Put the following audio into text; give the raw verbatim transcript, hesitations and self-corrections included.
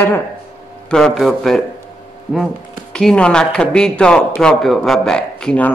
Proprio per mm, chi non ha capito, proprio, vabbè, chi non